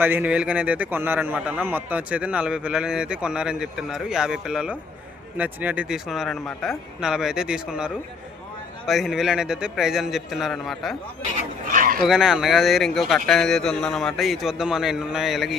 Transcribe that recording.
15,000కి అనేది అయితే కొన్నారనమాట అన్న. మొత్తం వచ్చి అయితే 40 పిల్లలు అనేది అయితే కొన్నారని చెప్తున్నారు. 50 పిల్లలు నచ్చినట్టు తీసుకున్నారనమాట. 40 అయితే తీసుకున్నారు. 15,000 అనేది అయితే ప్రైజ్ అని చెప్తున్నారనమాట. ఓకేనా, అన్నగారి దగ్గర ఇంకో కట్ట అనేది అయితే ఉందన్నమాట. ఈ చూద్దాం మనం ఎన్ని ఉన్నాయో. ఇలాగ.